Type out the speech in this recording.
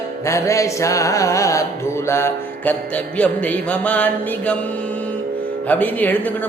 நரசார்தூலா கர்த்தவ்யம் தெய்வமான்மிகம் அப்படின்னு எழுந்துக்கணும்.